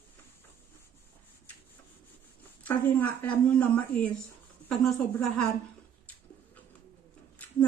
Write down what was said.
Kasi nga, alam nyo na mais, pag nasobrahan,